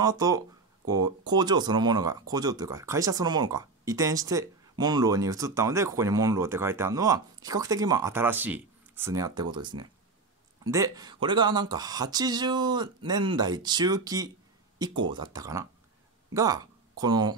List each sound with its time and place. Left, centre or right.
0.0 s speech: centre